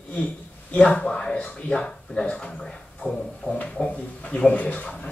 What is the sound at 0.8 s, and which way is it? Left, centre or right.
Speech, left.